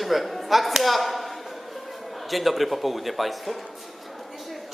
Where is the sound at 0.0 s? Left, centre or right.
Centre.